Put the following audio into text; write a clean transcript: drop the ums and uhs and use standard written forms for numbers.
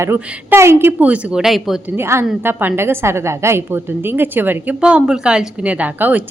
టైంకి పూజ కూడా అయిపోతుంది. అంతా పండగ సరదాగా అయిపోతుంది. ఇంకా చివరికి బాంబులు కాల్చుకునేదాకా వచ్చి.